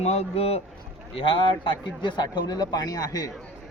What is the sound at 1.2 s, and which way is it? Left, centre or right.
A man's voice, left.